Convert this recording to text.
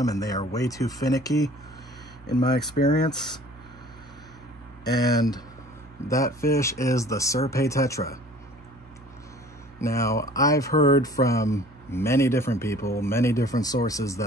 And they are way too finicky in my experience. And that fish is the Serpae Tetra. Now, I've heard from many different people, many different sources that